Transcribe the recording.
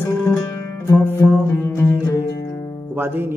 صول فا فا مي مي ري، وبعدين.